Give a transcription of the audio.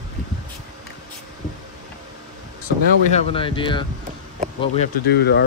So now we have an idea what we have to do to our